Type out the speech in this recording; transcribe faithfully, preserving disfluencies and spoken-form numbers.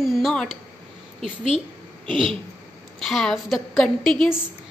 Not, if we have the contiguous.